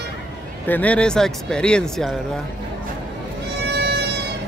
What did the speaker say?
Tener esa experiencia, ¿verdad?